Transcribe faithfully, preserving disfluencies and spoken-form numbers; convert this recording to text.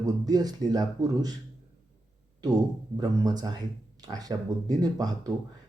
बुद्धी असलेला पुरुष तो ब्रह्मच आहे अशा बुद्धीने पाहतो.